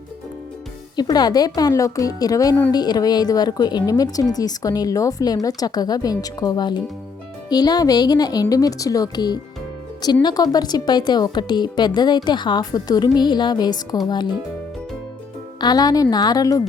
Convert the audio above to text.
ఇప్పుడు అదే ప్యాన్లోకి 20 నుండి 25 వరకు ఎండుమిర్చిని తీసుకొని లో ఫ్లేమ్లో చక్కగా వేయించుకోవాలి. ఇలా వేగిన ఎండుమిర్చిలోకి చిన్న కొబ్బరి చిప్ప అయితే ఒకటి, పెద్దదైతే హాఫ్ తురిమి ఇలా వేసుకోవాలి. అలానే నారలు,